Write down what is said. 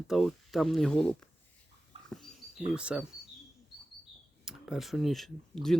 Та темний голуб. І все. Першу ніч. Дві.